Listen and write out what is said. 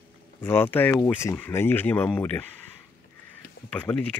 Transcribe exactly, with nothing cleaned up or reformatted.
Золотая осень на Нижнем Амуре. Посмотрите,